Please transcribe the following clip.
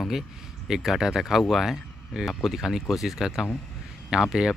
होंगे एक गाटा रखा हुआ है, आपको दिखाने की कोशिश करता हूँ। यहाँ पे।